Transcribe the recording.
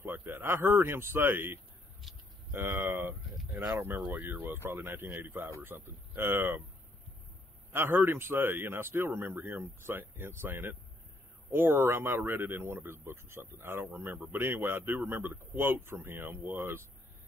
Like that. I heard him say, and I don't remember what year it was, probably 1985 or something. I heard him say, and I still remember him saying it, or I might have read it in one of his books or something. I don't remember. But anyway, I do remember the quote from him was,